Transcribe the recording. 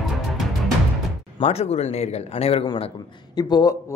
மாற்றுக்குரல் நேயர்கள் அனைவருக்கும் வணக்கம். இப்போது